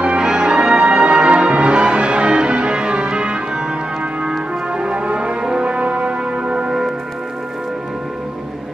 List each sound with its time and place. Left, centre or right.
0.0 s music: right